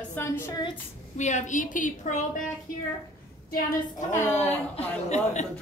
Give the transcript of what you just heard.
Sun shirts. We have EP Pro back here. Dennis, come on. I love the